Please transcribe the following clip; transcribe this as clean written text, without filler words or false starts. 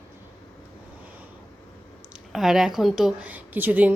আর এখন তো কিছুদিন।